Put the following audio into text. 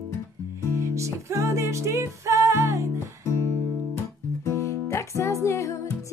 Život je vždy fajn, tak sa z neho.